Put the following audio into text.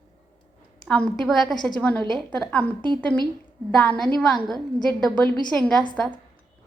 आमटी बघा कशाची बनवली आहे. तर आमटी इथं मी दाणनी वांगं, जे डबल बी शेंगा असतात.